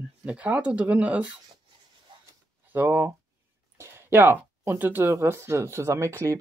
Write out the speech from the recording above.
Eine Karte drin ist. So. Ja, und das Rest zusammengeklebt.